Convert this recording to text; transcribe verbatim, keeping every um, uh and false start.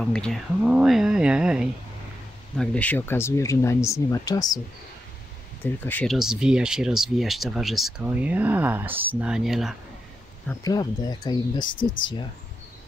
Ciągnie. Ojej. Nagle się okazuje, że na nic nie ma czasu. Tylko się rozwijać i rozwijać towarzysko. Jasna, Aniela. Naprawdę, jaka inwestycja.